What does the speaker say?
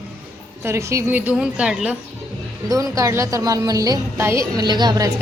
तर ही मी धुवून काढलं, धुवून काढलं. तर मला म्हणले, ताई म्हणले घाबरायचं.